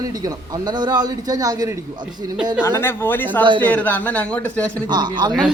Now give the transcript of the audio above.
ഇടിക്കണം. അണ്ണനെ ഒരാൾ ഇടിച്ചാൽ ഞാൻ കയറി ഇടിക്കും. അത് സിനിമയിലെ അണ്ണനെ പോലീസ് അറസ്റ്റ് ചെയ്യരുത്. അണ്ണൻ അങ്ങോട്ട് സ്റ്റേഷനിൽ അണ്ണൻ.